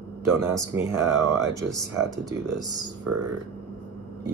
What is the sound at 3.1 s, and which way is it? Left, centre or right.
Speech, right.